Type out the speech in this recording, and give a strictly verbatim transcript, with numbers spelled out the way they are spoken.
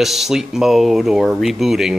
Sleep mode or rebooting.